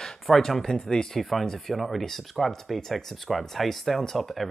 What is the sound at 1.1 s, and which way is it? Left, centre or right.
Speech, centre.